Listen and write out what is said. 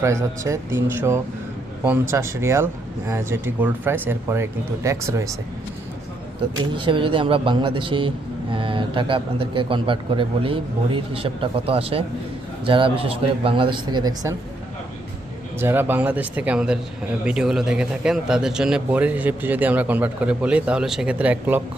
Price হচ্ছে 350 Real, যেটি gold price. এরপরে কিন্তু ট্যাক্স রয়েছে। তো এই হিসেবে যদি আমরা বাংলাদেশি টাকা আপনাদেরকে কনভার্ট করে বলি, ভরির হিসাবটা কত আসে, যারা বিশেষ করে বাংলাদেশ থেকে দেখছেন, যারা বাংলাদেশ থেকে আমাদের ভিডিওগুলো দেখে থাকেন তাদের জন্য ভরির হিসেবটি যদি আমরা কনভার্ট করে বলি, তাহলে সেক্ষেত্রে 1 লক্ষ।